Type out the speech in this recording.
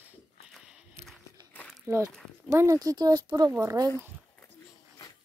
Bueno, aquí creo es puro borrego.